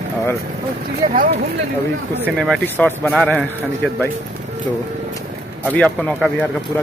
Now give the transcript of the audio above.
और अभी कुछ सिनेमैटिक शॉट्स बना रहे हैं अनिकेत भाई। तो अभी आपको नौका विहार का पूरा।